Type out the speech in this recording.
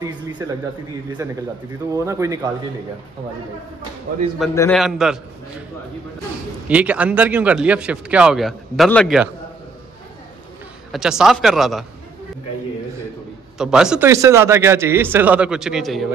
Easily से लग जाती थी, ईजिली से निकल जाती थी, तो वो ना कोई निकाल के ले गया हमारी लाइट। और इस बंदे ने अंदर, ये क्या अंदर क्यों कर लिया अब शिफ्ट, क्या हो गया, डर लग गया? अच्छा साफ कर रहा था तो बस, तो इससे ज़्यादा क्या चाहिए, इससे ज़्यादा कुछ नहीं चाहिए।